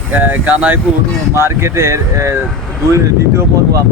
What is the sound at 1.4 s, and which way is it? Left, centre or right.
Speech, right.